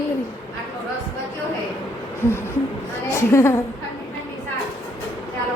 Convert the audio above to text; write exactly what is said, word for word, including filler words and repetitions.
આટલો રસ બચ્યો છે અને ઠંડી ઠંડી શાક. ચાલો.